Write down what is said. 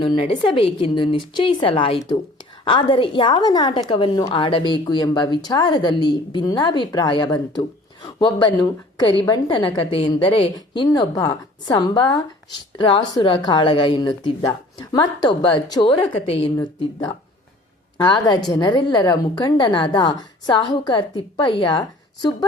ನಡೆಸಬೇಕೆಂದು ನಿಶ್ಚಯಿಸಲಾಯಿತು. ಆದರೆ ಯಾವ ನಾಟಕವನ್ನು ಆಡಬೇಕು ಎಂಬ ವಿಚಾರದಲ್ಲಿ ಭಿನ್ನಾಭಿಪ್ರಾಯ ಬಂತು. ಒಬ್ಬನು ಕರಿಬಂಟನ ಕತೆ ಎಂದರೆ ಇನ್ನೊಬ್ಬ ಸಂಬರಾಸುರ ಕಾಳಗ ಎನ್ನುತ್ತಿದ್ದ, ಮತ್ತೊಬ್ಬ ಚೋರ ಕತೆ ಎನ್ನುತ್ತಿದ್ದ. ಆಗ ಜನರೆಲ್ಲರ ಮುಖಂಡನಾದ ಸಾಹುಕಾರ್ ತಿಪ್ಪಯ್ಯ ಸುಬ್ಬ.